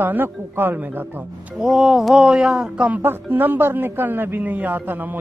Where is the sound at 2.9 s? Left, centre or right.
Right.